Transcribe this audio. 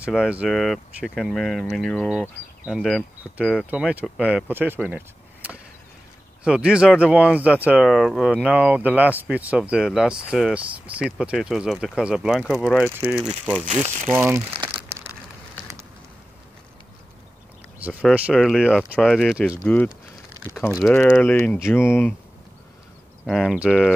Fertilizer, chicken manure, and then put the potato in it. So these are the ones that are now the last bits of the last seed potatoes of the Casablanca variety, which was this one. It's the first early, I've tried it, it's good. It comes very early in June, and